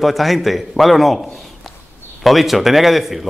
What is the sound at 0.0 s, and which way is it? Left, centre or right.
A man's voice, centre.